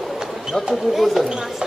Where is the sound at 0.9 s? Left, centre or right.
Centre.